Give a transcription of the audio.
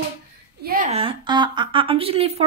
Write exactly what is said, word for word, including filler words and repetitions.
Yeah, uh, I, I'm just gonna leave four.